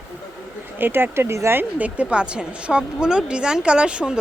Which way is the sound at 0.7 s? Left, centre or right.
Right.